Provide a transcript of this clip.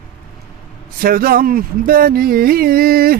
Sevdam beni.